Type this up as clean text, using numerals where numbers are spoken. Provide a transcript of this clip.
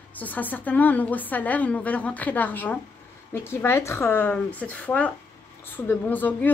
Ce sera certainement un nouveau salaire, une nouvelle rentrée d'argent, mais qui va être cette fois sous de bons augures.